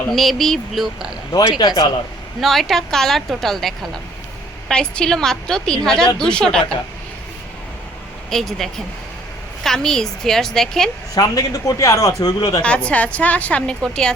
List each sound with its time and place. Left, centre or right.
0.1 s speech: centre
1.5 s a man's voice: left
2.4 s a woman's voice: centre
8.3 s speech: centre
11.1 s a man's voice: left
12.6 s a woman's voice: centre